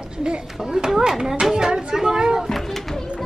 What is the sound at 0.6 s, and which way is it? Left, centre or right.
A woman's voice, centre.